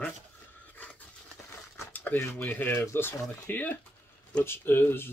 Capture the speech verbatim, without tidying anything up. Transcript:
Then we have this one here, which is